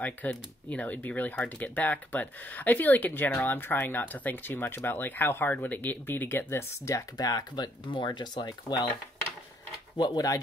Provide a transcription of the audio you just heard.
I could, you know, it'd be really hard to get back. But I feel like in general, I'm trying not to think too much about like how hard would it be to get this deck back, but more just like, well, what would I